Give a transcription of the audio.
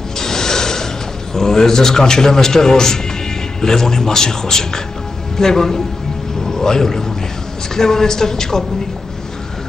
Ես ձեզ կանչել եմ այստեղ, որ Լևոնի մասին խոսենք։ Լևոնի։ Այո, Լևոնի։ Իսկ Լևոնը այստեղ ի՞նչ կապ ունի։